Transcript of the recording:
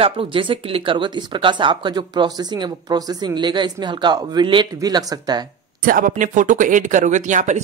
आप लोग जैसे क्लिक करोगे तो इस प्रकार से आपका जो प्रोसेसिंग है वो प्रोसेसिंग लेगा, इसमें हल्का लेट भी लग सकता है। जैसे आप अपने फोटो को ऐड करोगे तो यहाँ पर इस